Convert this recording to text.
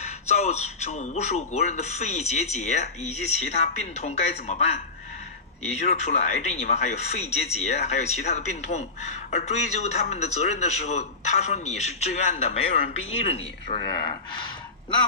造成无数国人的肺结节以及其他病痛该怎么办？也就是说，除了癌症以外，还有肺结节，还有其他的病痛。而追究他们的责任的时候，他说你是自愿的，没有人逼着你，是不是？那。